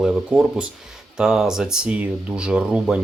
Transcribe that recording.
Корпус та за ці дуже рубані.